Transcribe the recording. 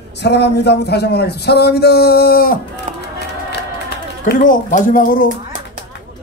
사랑합니다. 한번 다시 한번 하겠습니다. 사랑합니다. 그리고 마지막으로.